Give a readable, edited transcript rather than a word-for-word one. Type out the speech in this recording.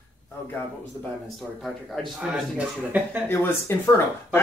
Oh God, what was the Batman story, Patrick? I just finished it yesterday. It was Inferno.